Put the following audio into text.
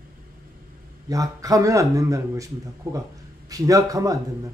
약하면 안 된다는 것입니다. 코가 빈약하면 안 된다는.